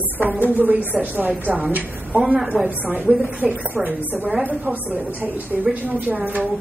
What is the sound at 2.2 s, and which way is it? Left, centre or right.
Speech, centre.